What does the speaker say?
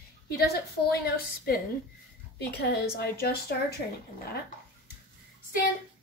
He doesn't fully know spin because I just started training him that. Stand.